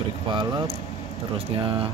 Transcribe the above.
Brake valve, terusnya.